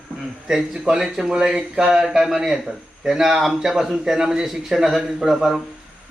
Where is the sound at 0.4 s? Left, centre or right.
Centre.